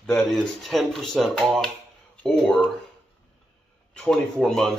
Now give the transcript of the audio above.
That is 10% off or 24 months.